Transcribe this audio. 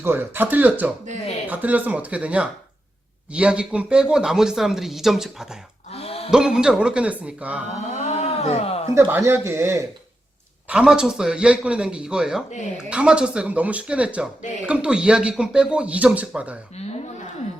이거예요. 다 틀렸죠? 네. 다 틀렸으면 어떻게 되냐? 이야기꾼 빼고 나머지 사람들이 2점씩 받아요. 너무 문제를 어렵게 냈으니까. 네. 근데 만약에 다 맞췄어요. 이야기꾼이 낸 게 이거예요. 네. 다 맞췄어요. 그럼 너무 쉽게 냈죠? 네. 그럼 또 이야기꾼 빼고 2점씩 받아요. 어머나.